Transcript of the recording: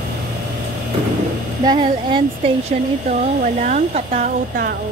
Dahil end station ito, walang katao-tao.